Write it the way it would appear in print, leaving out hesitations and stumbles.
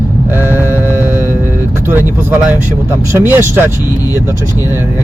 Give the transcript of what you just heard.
które nie pozwalają się mu tam przemieszczać i jednocześnie.